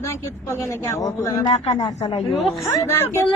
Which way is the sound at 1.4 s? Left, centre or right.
Left.